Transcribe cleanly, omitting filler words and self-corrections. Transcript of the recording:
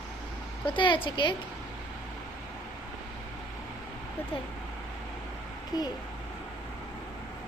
কোথায় আছে কেক? কোথায়? কি?